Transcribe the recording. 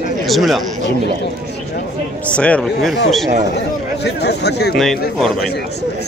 جملة. جملة. الصغير بالكبير كلشي. 42.